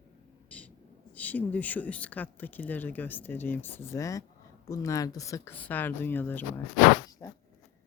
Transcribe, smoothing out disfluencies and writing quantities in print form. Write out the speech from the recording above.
Şimdi şu üst kattakileri göstereyim size. Bunlar da sakız sardunyalarım arkadaşlar.